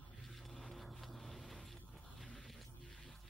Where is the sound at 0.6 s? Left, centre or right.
Centre.